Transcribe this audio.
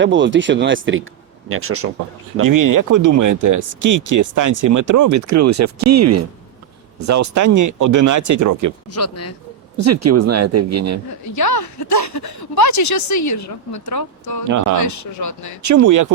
Це було 2011 рік, якщо що. Да. Євгеній, як ви думаєте, скільки станцій метро відкрилося в Києві за останні 11 років? Жодної. Звідки ви знаєте, Євгенія? Я бачу, що все їжджу в метро, то думаю, що жодної. Чому, як ви